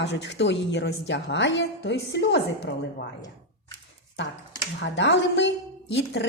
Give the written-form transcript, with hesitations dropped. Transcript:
Кажуть, хто її роздягає, той сльози проливає. Так, вгадали ми і три.